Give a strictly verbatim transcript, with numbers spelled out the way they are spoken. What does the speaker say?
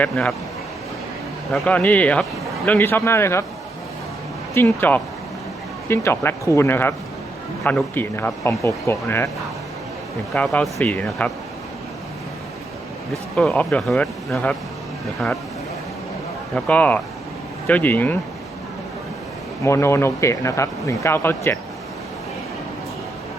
นะครับ แล้วก็นี่ครับ เรื่องนี้ชอบมากเลยครับ จิ้งจอก จิ้งจอกแรคคูนนะครับ ทานุกินะครับ ปอมโปโกะนะฮะ หนึ่งเก้าเก้าสี่ นะครับ Whisper of the Heart นะครับ The Heart แล้วก็เจ้าหญิง โมโนโนเกะนะครับ หนึ่งเก้าเก้าเจ็ด